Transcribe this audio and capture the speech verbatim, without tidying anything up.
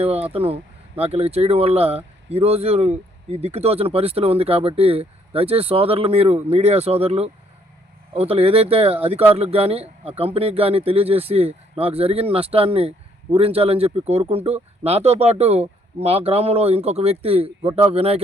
అతను నాకు ఇలా చేయడం వల్ల ఈరోజు ఈ దిక్కుతోచని పరిస్థితిలో ఉంది. కాబట్టి దయచేసి సోదరులు, మీరు మీడియా సోదరులు అవతల ఏదైతే అధికారులకు కానీ ఆ కంపెనీకి కానీ తెలియజేసి నాకు జరిగిన నష్టాన్ని పూరించాలని చెప్పి కోరుకుంటూ, నాతో పాటు మా గ్రామంలో ఇంకొక వ్యక్తి గొట్టా వినాయక.